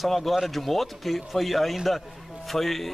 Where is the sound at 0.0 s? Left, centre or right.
Centre.